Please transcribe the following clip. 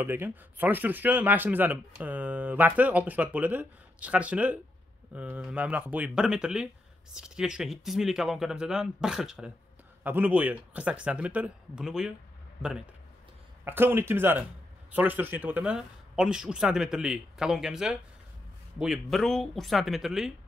Lekin solishtirish uchun mashinamizni vati 60 vatt bo'ladi. Chiqarishini mana bunaqa bo'yi 1 metrli скидка ga tushgan 700 minglik kolonkamizdan bir xil chiqadi. Buni bo'yi 48 santimetr, buni bo'yi 1 metr. Q12mizni solishtirish uchun aytib o'taman. 63 santimetrli kolonkamiz bo'yi 1,3 santimetrli.